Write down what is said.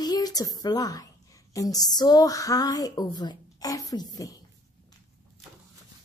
Here to fly and soar high over everything.